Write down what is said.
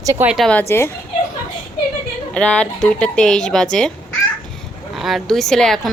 হচ্ছে কয়টা বাজে? রাত 2টা 23 বাজে। আর দুই ছেলে এখন।